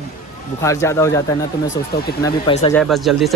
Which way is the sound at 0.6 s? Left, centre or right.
Centre.